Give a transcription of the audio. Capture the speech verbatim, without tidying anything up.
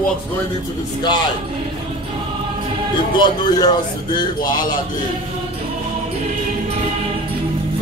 Fireworks going into the sky. If God no hear us today, wahala dey.